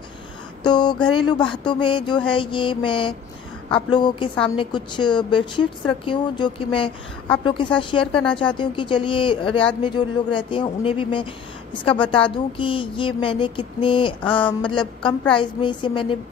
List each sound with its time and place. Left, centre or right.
0.7 s a woman's voice: centre